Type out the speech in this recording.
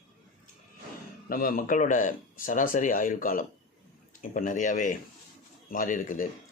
நம்ம மக்களோட சராசரி ஆயுள் காலம் இப்போ நிறையாவே மாறி இருக்குது.